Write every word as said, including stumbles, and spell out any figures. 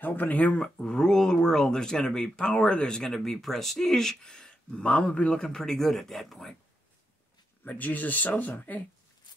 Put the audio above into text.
Helping him rule the world. There's gonna be power. There's gonna be prestige. Mom will be looking pretty good at that point. But Jesus tells him, hey,